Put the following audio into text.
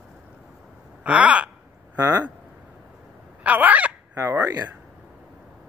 Huh? Huh? How are you? How are you?